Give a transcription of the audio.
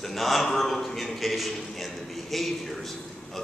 The nonverbal communication and the behaviors of